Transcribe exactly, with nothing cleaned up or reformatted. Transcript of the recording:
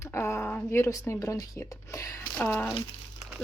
вірусний бронхіт.